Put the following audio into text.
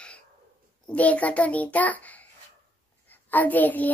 देखा तो नहीं था, अब देख लिया।